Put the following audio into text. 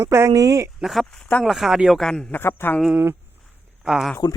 แปลงนี้นะครับตั้งราคาเดียวกันนะครับทาง คุณ